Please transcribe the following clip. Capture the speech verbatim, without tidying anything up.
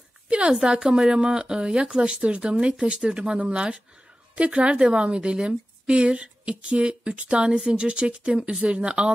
Biraz daha kameramı yaklaştırdım, netleştirdim hanımlar. Tekrar devam edelim. bir, iki, üç tane zincir çektim. Üzerine aldım.